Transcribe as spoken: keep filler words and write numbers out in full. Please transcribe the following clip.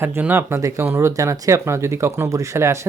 জন্য আপনাদেরকে অনুরোধ জানাচ্ছি। আপনারা যদি কখনো বরিশালে আসেন।